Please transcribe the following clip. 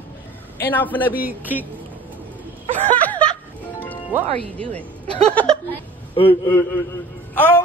And I'm finna be keep. What are you doing? Oh.